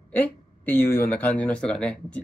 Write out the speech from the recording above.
えっていうような感じの人がね、